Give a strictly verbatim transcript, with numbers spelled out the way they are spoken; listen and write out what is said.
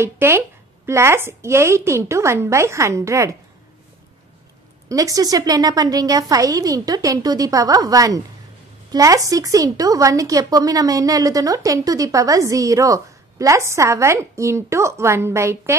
Ten plus eight into one by hundred. Next ஸ்டெப்ல என்ன பண்றீங்க? Five into ten to the power one plus six into ஒன்னுக்கு எப்பவுமே நம்ம என்ன எழுதணும்? Ten to the power zero plus seven into one by ten.